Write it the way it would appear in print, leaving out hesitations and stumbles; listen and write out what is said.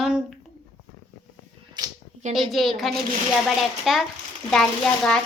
এই যে এখানে দিদি আবার একটা ডালিয়া গাছ।